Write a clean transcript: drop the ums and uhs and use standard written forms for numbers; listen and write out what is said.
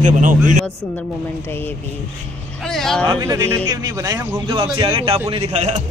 बहुत सुंदर मोमेंट है ये भी। अभी ना रिटर्न गिफ्ट नहीं बनाई, हम घूम के वापसी आ गए, टापू नहीं दिखाया।